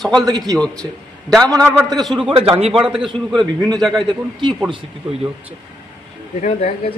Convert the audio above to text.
সকাল থেকে কি হচ্ছে, ডায়মন্ড হারবার থেকে শুরু করে জাঙ্গিপাড়া থেকে শুরু করে বিভিন্ন জায়গায় দেখুন কি পরিস্থিতি তৈরি হচ্ছে। এখানে দেখা গেছে।